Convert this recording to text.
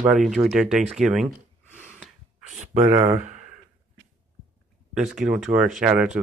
Everybody enjoyed their Thanksgiving. But let's get on to our shout outs of